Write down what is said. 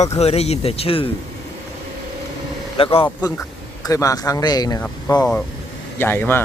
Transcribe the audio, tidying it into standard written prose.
ก็เคยได้ยินแต่ชื่อ แล้วก็เพิ่งเคยมาครั้งแรกนะครับ ก็ใหญ่มาก